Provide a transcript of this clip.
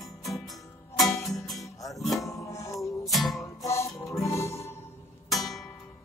Ar hong soi.